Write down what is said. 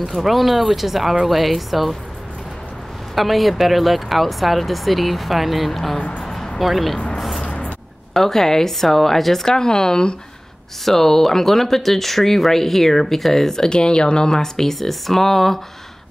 Corona, which is an hour away, so I might have better luck outside of the city finding ornaments. Okay, so I just got home. So I'm gonna put the tree right here because, again, y'all know my space is small.